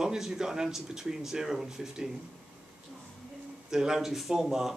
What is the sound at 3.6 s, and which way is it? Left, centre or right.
Speech, centre.